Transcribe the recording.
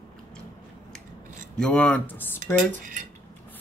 You want spelt,